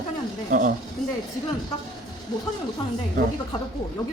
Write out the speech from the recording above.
편이었는데 근데 지금 딱 뭐 서지는 못하는데 여기가 가볍고 여기.